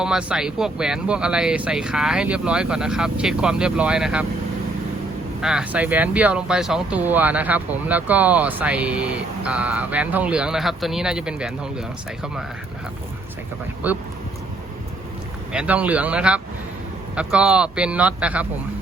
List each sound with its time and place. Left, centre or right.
0.0 s speech: centre
5.4 s speech: centre
13.8 s speech: centre
15.5 s speech: centre